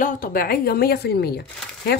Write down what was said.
طبيعية 100%.